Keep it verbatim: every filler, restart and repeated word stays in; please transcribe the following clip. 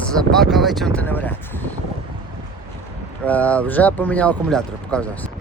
З бака витягнути не варіант. Е, вже поміняв акумулятор, покажу зараз.